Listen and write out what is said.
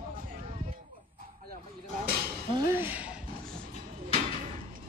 โอ้ย